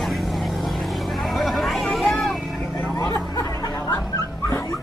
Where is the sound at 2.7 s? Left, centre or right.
Left.